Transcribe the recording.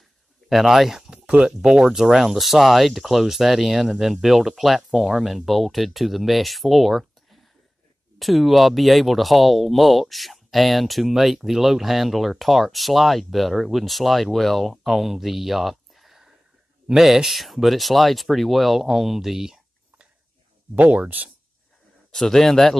And I put boards around the side to close that in and then build a platform and bolted to the mesh floor to be able to haul mulch and to make the Loadhandler tarp slide better. It wouldn't slide well on the mesh, but it slides pretty well on the boards. So then that